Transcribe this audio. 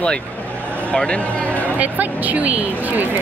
Like hardened? It's like chewy, chewy.